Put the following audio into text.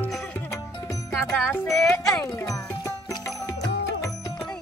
কাদা আছে।